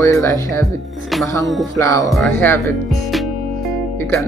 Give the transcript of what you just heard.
Oil, I have it. Mahangu flour, I have it. You can